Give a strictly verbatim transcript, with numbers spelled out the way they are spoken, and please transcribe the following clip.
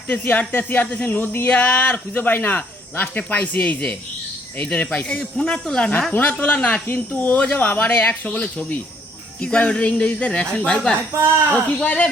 হাঁটতেছি হাঁটতেছি হাঁটতেছি, নদী আর খুঁজে পাই না, লাস্টে পাইছি এই যে এইটারে পাইছি। এই ফোনা তোলা না? হ্যাঁ, ফোনা তোলা না, কিন্তু ও যে বাবারে একশো বলে ছবি, কি কয় ওটার ইংরেজিতে? Ration viper. ও কি কয় রে?